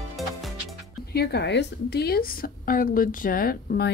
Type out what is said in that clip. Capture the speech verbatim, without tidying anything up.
Here guys, these are legit my